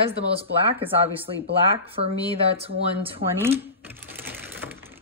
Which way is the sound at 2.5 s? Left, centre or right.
Right.